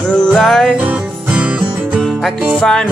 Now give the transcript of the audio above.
Life I could find.